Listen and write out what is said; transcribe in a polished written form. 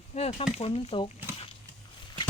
เออ ค่ำฝนมันตก